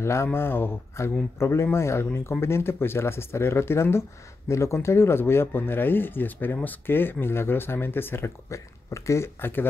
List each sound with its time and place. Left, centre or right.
0.0 s speech: left
1.0 s speech: left
8.5 s speech: left